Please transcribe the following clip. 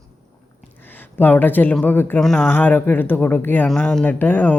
അപ്പോൾ അവിടെ ചെല്ലുമ്പോൾ വിക്രമൻ ആഹാരമൊക്കെ എടുത്ത് കൊടുക്കുകയാണ്. എന്നിട്ട്